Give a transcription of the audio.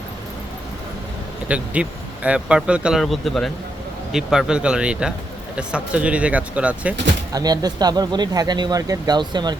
এটা deep purple colour বলতে পারেন, deep purple colour এটা। এটা সাচ্চা জরিতে কাজ করা আছে। আমি অ্যাড্রেসটা আবার বলি, Dhaka new market, Gausia market.